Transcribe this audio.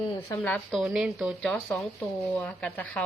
สำหรับตัวเน้นตัวเจาะสองตัวก็จะเข้า